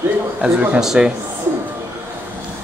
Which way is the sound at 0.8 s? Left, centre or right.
Centre.